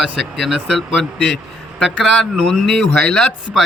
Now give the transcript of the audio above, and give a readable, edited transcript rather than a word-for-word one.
शक्य नसेल, पण ते तक्रार नोंदणी व्हायलाच पाहिजे.